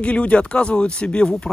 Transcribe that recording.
Многие люди отказывают себе в